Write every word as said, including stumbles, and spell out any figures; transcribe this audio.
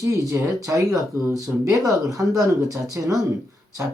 이제 자기가 그것을 매각을 한다는 것 자체는.